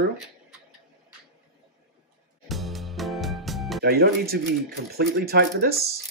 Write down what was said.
Now you don't need to be completely tight with this.